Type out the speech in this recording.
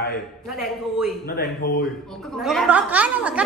Nó đang thui. Nó đang thui. Con đó cá đó là cá.